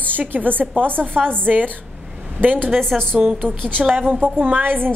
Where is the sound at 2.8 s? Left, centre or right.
Centre.